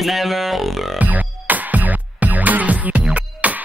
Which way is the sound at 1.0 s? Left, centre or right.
Right.